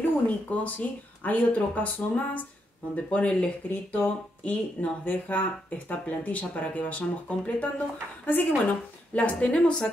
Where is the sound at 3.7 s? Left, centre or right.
Left.